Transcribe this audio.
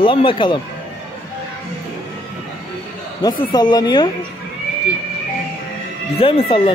Sallan bakalım. Nasıl sallanıyor? Güzel mi sallanıyor?